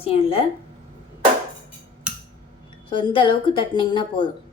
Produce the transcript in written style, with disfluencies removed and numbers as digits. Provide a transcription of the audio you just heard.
அவசியம் இல்லை. ஸோ இந்த அளவுக்கு தட்டினிங்கன்னா போதும்.